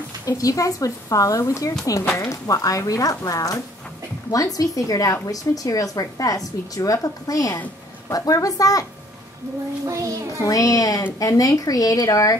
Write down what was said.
If you guys would follow with your finger while I read out loud. Once we figured out which materials worked best, we drew up a plan. What word was that? Plan. Plan. And then created our